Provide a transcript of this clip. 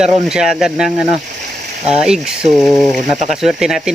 Nagkaroon siya agad ng eggs. So napakaswerte natin.